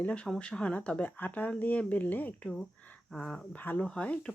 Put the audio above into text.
সমস্যা হয় না, তবে আটা দিয়ে বেললে একটু ভালো হয়, একটু।